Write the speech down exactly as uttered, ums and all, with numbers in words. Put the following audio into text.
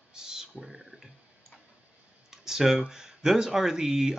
squared. So those are the